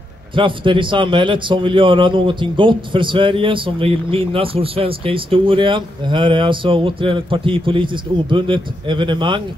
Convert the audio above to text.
Krafter i samhället som vill göra någonting gott för Sverige, som vill minnas vår svenska historia. Det här är alltså återigen ett partipolitiskt obundet evenemang.